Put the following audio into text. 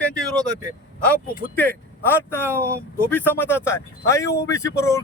त्यांच्या विरोधात आहे. हा भुते हा धोबी समाजाचा आहे, हाही ओबीसी.